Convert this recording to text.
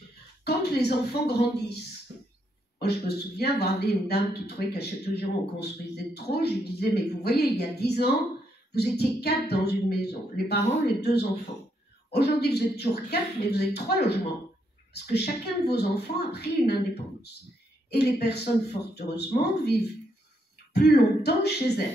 Quand les enfants grandissent, moi je me souviens avoir dit une dame qui trouvait qu'à Châteaugiron on construisait trop, je lui disais, mais vous voyez, il y a 10 ans, vous étiez 4 dans une maison, les parents, les 2 enfants. Aujourd'hui, vous êtes toujours 4, mais vous avez 3 logements, parce que chacun de vos enfants a pris une indépendance. Et les personnes, fort heureusement, vivent plus longtemps chez elles.